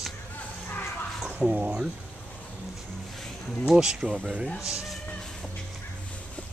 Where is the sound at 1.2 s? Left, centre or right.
Centre.